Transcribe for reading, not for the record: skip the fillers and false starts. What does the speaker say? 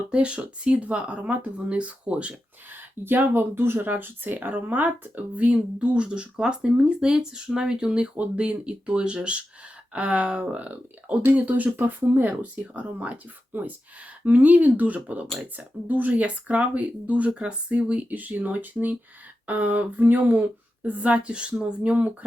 Те, що ці два аромати, вони схожі. Я вам дуже раджу цей аромат, він дуже-дуже класний. Мені здається, що навіть у них один і той же парфумер усіх ароматів. Ось. Мені він дуже подобається. Дуже яскравий, дуже красивий, жіночний. В ньому затишно, в ньому.